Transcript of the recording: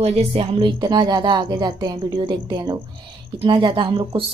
वजह से हम लोग इतना ज़्यादा आगे जाते हैं, वीडियो देखते हैं लोग, इतना ज़्यादा हम लोग को।